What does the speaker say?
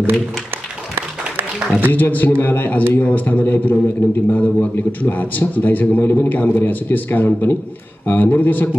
Digital सिनेमालाई आज यो अवस्थामा ल्याइपुर्याउनको निम्ति माधव वाग्लेको ठुलो हात छ। दाइसँग मैले पनि काम गरेको छु, त्यसकारण पनि निर्देशक।